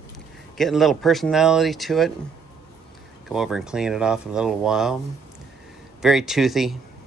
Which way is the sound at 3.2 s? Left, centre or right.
Centre.